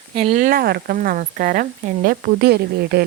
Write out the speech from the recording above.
എല്ലാവർക്കും നമസ്കാരം. എന്റെ പുതിയൊരു വീഡിയോയിലേക്ക്.